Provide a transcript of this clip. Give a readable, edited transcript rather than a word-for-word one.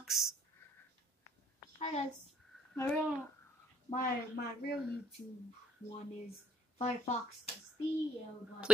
Hi guys, my real YouTube one is Firefox Castillo.